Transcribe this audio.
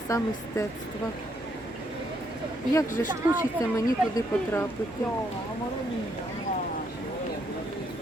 Мистецтва. Як же ж хочеться мені туди потрапити.